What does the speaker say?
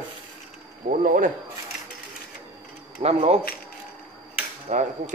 4 lỗ này, 5 lỗ. Đấy, không.